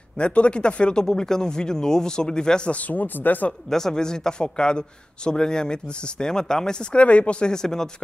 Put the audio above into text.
Né? Toda quinta-feira eu estou publicando um vídeo novo sobre diversos assuntos. Dessa vez a gente está focado sobre alinhamento do sistema, tá? Mas se inscreve aí para você receber notificação.